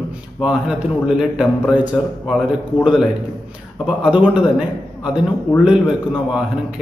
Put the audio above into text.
വാഹനത്തിനുള്ളിലെ temperature വളരെ കൂടുതലായിരിക്കും. അപ്പോൾ അതുകൊണ്ട് തന്നെ അതിന് ഉള്ളിൽ വെക്കുന്ന വാഹനം